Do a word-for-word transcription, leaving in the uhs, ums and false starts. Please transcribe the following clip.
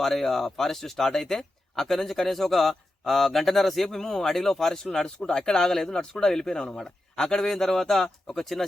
Forest start అయితే అక్కడ నుంచి కనీసం ఒక ఆ, గంటన్నర సేపు మేము అడవిలో ఫారెస్ట్లో నడుచుకుంటూ, అక్కడ ఆగలేదు, నడుచుకుంటూ వెళ్ళిపోయినాం అనమాట. అక్కడ పోయిన తర్వాత ఒక చిన్న.